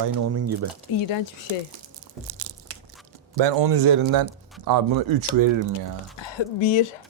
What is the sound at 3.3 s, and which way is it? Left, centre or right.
Speech, right.